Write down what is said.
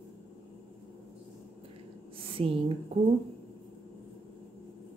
5.